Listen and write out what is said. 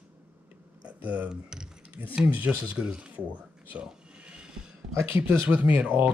It seems just as good as the 4. So I keep this with me at all